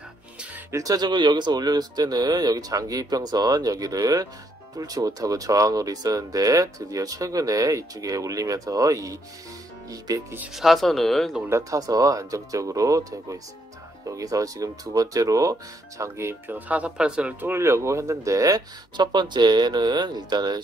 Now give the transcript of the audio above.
1차적으로 여기서 올려줬을 때는 여기 장기 이평선 여기를 뚫지 못하고 저항으로 있었는데 드디어 최근에 이쪽에 올리면서 이 224선을 올라타서 안정적으로 되고 있습니다. 여기서 지금 두 번째로 장기 이평 448선을 뚫으려고 했는데 첫 번째는 일단은